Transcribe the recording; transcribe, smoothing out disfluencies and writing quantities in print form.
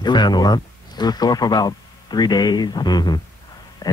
Found a lump? It was sore for about 3 days. Mm-hmm.